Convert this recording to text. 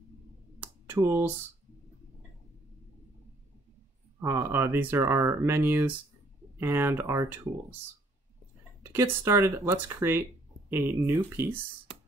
Tools. These are our menus and our tools. To get started, let's create a new piece.